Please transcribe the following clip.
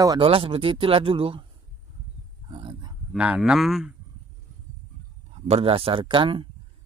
Wak Dolah seperti itulah dulu. Nanam berdasarkan